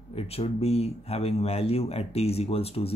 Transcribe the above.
It should be having value at t is equals to